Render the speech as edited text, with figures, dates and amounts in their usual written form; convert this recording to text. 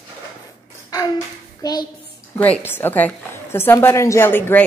Grapes. Grapes, okay. So sun butter and jelly, grapes.